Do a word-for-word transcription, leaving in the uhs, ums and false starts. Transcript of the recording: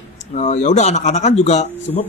Uh, ya udah anak-anak kan juga semua.